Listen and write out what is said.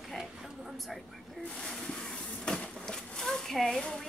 Okay, oh, I'm sorry, Parker. Okay, well, we